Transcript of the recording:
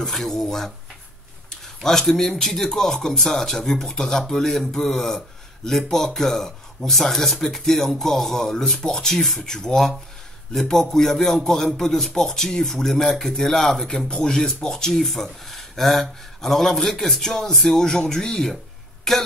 Frérot, hein. Ouais, je t'ai mis un petit décor comme ça, tu as vu, pour te rappeler un peu l'époque où ça respectait encore le sportif, tu vois. L'époque où il y avait encore un peu de sportif, où les mecs étaient là avec un projet sportif. Hein. Alors la vraie question, c'est aujourd'hui, quel